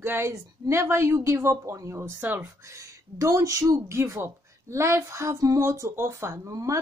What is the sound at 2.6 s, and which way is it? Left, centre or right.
A woman's voice, right.